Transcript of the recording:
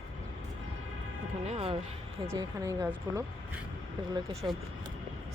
এখানে। আর এই যে এখানে এই গাছগুলো, এগুলোকে সব।